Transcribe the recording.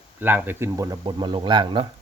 ล่างไปขึ้นบนบนมาลงล่างเนาะ